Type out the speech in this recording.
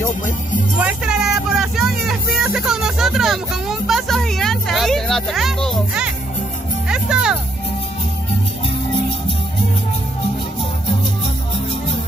Muéstrale a la población y despídase con nosotros con un paso gigante ahí. Gracias, gracias, con todo. Eso.